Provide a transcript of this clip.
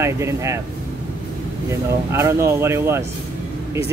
I didn't have. You know, I don't know what it was. Is